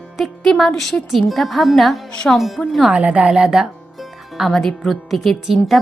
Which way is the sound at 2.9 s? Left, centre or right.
Right.